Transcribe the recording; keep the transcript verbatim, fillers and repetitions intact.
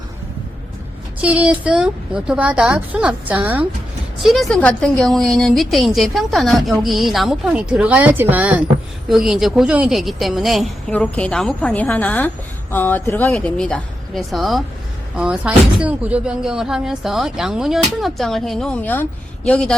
칠 인승 요트바닥 수납장. 칠 인승 같은 경우에는 밑에 이제 평탄 여기 나무판이 들어가야지만 여기 이제 고정이 되기 때문에 이렇게 나무판이 하나 어, 들어가게 됩니다. 그래서 어, 사 인승 구조 변경을 하면서 양문형 수납장을 해 놓으면 여기다.